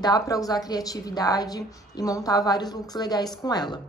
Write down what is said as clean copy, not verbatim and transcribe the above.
Dá pra usar a criatividade e montar vários looks legais com ela.